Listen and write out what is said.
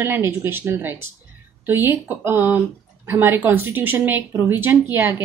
And educational rights. तो ये हमारे कॉन्स्टिट्यूशन में एक प्रोविजन किया गया।